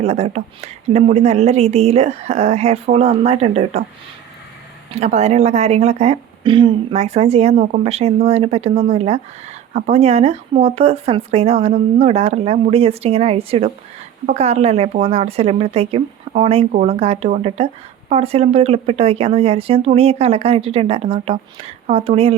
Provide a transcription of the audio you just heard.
ഉള്ളത് കേട്ടോ. എന്റെ മുടി നല്ല രീതിയിൽ ഹെയർ ഫോൾ നന്നായിട്ടുണ്ട് കേട്ടോ. അപ്പോൾ അതിനുള്ള കാര്യങ്ങളൊക്കെ മാക്സിമം ചെയ്യാൻ നോക്കും, പക്ഷേ എന്നും അതിന് പറ്റുന്നൊന്നുമില്ല. അപ്പോൾ ഞാൻ മുഖത്ത് സൺസ്ക്രീനോ അങ്ങനെ ഒന്നും ഇടാറില്ല. മുടി ജസ്റ്റ് ഇങ്ങനെ അഴിച്ചിടും. അപ്പോൾ കാറിലല്ലേ പോകുന്നത്, അവിടെ ചെല്ലുമ്പോഴത്തേക്കും ഓണയും കൂളും കാറ്റ് കൊണ്ടിട്ട്. അപ്പോൾ അവിടെ ചെല്ലുമ്പോൾ ഒരു ക്ലിപ്പിട്ട് വയ്ക്കാമെന്ന് വിചാരിച്ച് ഞാൻ തുണിയൊക്കെ അലക്കാൻ ഇട്ടിട്ടുണ്ടായിരുന്നു കേട്ടോ. അപ്പോൾ ആ തുണിയെല്ലാം.